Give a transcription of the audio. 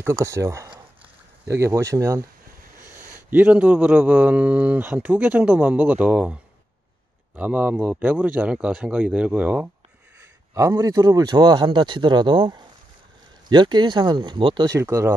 꺾었어요. 여기 보시면 이런 두릅은 한 2개 정도만 먹어도 아마 뭐 배부르지 않을까 생각이 들고요. 아무리 두릅을 좋아한다 치더라도 10개 이상은 못 드실 거라.